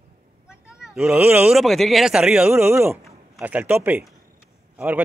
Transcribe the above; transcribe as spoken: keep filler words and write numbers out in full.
Duro, duro, duro, porque tiene que ir hasta arriba, duro, duro. Hasta el tope. A ver.